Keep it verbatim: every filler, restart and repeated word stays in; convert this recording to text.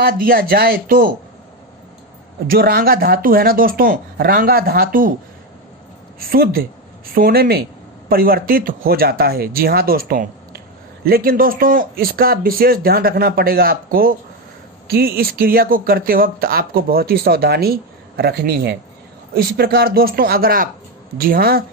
दिया जाए तो जो रांगा धातु है ना दोस्तों, रांगा धातु शुद्ध सोने में परिवर्तित हो जाता है। जी हाँ दोस्तों, लेकिन दोस्तों इसका विशेष ध्यान रखना पड़ेगा आपको कि इस क्रिया को करते वक्त आपको बहुत ही सावधानी रखनी है। इस प्रकार दोस्तों अगर आप, जी हाँ।